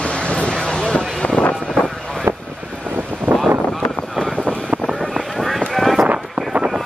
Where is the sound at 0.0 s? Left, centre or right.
Left.